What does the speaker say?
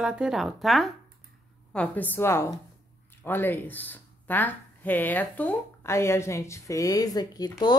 Lateral, tá? Ó, pessoal, olha isso, tá? Reto, aí a gente fez aqui